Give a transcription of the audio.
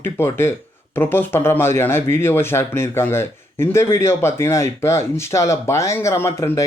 போட்டு ப்ரொப்போஸ் பண்ணுற மாதிரியான வீடியோவை ஷேர் பண்ணியிருக்காங்க. இந்த வீடியோ பார்த்தீங்கன்னா இப்போ இன்ஸ்டாவில் பயங்கரமாக ட்ரெண்ட்.